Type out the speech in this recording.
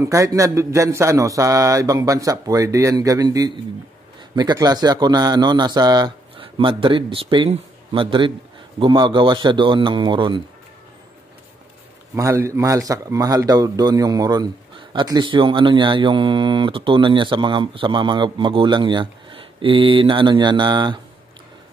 Kahit na dyan sa ano, sa ibang bansa, pwede yan gawin di. May kaklase ako na ano, nasa Madrid, Spain, Madrid, gumagawa siya doon ng moron. Mahal daw doon yung moron. At least yung ano niya, yung natutunan niya sa mga magulang niya, na ano niya na.